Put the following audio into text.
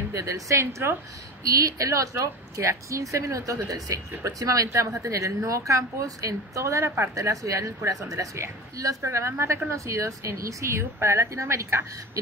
Desde el centro y el otro queda 15 minutos desde el centro. Próximamente vamos a tener el nuevo campus en toda la parte de la ciudad, en el corazón de la ciudad. Los programas más reconocidos en ECU para Latinoamérica.